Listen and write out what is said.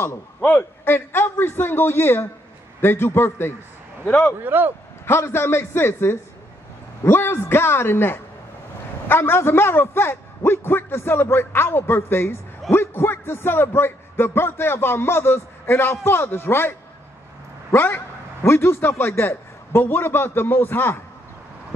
Right. And every single year, they do birthdays. Bring it out. Bring it out. How does that make sense, sis? Where's God in that? As a matter of fact, we quick to celebrate our birthdays. We quick to celebrate the birthday of our mothers and our fathers, right? Right? We do stuff like that. But what about the Most High?